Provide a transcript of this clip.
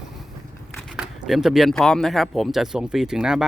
เล่มทะเบียนพร้อมนะครับ ผมจัดส่งฟรีถึงหน้าบ้าน